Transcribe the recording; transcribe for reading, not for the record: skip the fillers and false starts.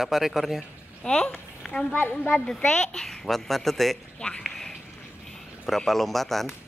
Berapa rekornya? 44 detik. 44 detik? Ya. Berapa lompatan?